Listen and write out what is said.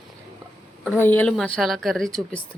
రొయ్యలు మసాలా కర్రీ చూపిస్తున్నాను.